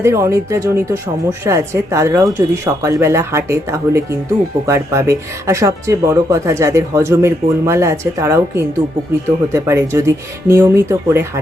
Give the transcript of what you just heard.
যাদের অনিদ্রাজনিত সমস্যা আছে তারাও যদি সকালবেলা হাঁটে তাহলে কিন্তু উপকার পাবে। আর সবচেয়ে বড় কথা, যাদের হজমের গোলমাল আছে তারাও কিন্তু উপকৃত হতে পারে যদি নিয়মিত করে হাঁটে।